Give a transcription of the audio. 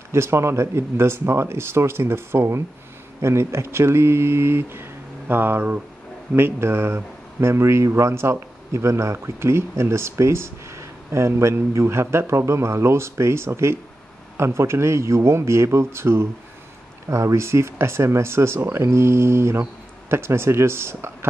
Just found out that it does not. It stores in the phone, and it actually made the memory runs out even quickly, and the space. And when you have that problem, low space, okay, unfortunately you won't be able to receive SMSs or any, text messages.